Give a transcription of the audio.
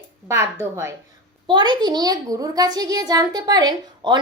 বাধ্য হয়। পরে তিনি এক গুরুর কাছে গিয়ে জানতে পারেন।